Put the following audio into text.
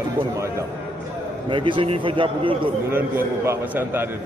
Musuma jàpp. Mais gis ñu fa jàpp ñu dóor. Ñu leen dóor bu baax ba seen taat yi.